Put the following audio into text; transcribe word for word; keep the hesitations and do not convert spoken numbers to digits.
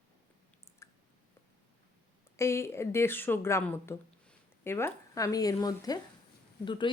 এই দেড়শো গ্রাম মতো। এবার আমি এর মধ্যে দুটোই।